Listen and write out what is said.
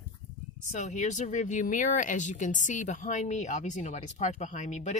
So here's the rearview mirror. As you can see behind me, obviously nobody's parked behind me, but